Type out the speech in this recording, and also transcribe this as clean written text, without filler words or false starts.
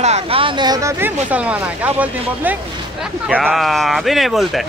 कहाँ नहीं तो भी मुसलमान है, क्या बोलती हैं पब्लिक? क्या भी नहीं बोलते।